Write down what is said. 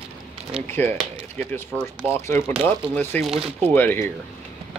Okay, let's get this first box opened up and let's see what we can pull out of here.